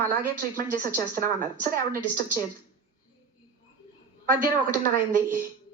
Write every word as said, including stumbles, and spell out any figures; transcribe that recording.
అలాగే ట్రీట్మెంట్ చేసి వచ్చేస్తున్నాం అన్నారు. సరే, ఆవిడని డిస్టర్బ్ చేయొద్దు. మధ్యాహ్నం ఒకటిన్నర అయింది.